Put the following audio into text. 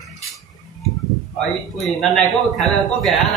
Ui, năm nay có khả năng có vẻ.